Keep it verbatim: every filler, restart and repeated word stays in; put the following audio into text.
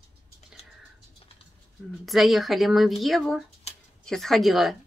Заехали мы в Еву. Сейчас ходила.